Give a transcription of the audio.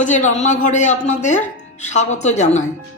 যে রান্নাঘরে আপনাদের স্বাগত জানাই।